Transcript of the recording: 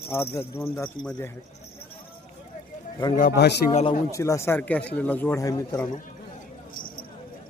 आदत दोन दात मध्ये आहे. रंगा भाशिंगाला उंचीला सारखे असलेला जोड आहे मित्रांनो.